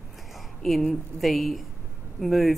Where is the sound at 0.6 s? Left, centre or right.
Centre.